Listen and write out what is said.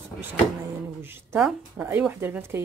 باش هنايا وجدتها، راه اي واحدة البنات.